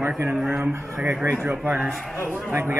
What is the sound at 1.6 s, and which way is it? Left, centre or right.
Speech, right.